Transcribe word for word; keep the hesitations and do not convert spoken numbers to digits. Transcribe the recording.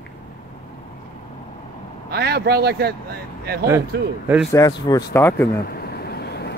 I have brown like that at home too. I just asked if we're stocking them.